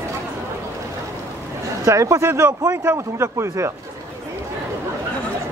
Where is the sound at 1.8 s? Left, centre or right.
Right.